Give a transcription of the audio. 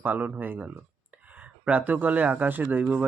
পালন হয়ে গেল। প্রাতঃকালে আকাশে দৈববাণী।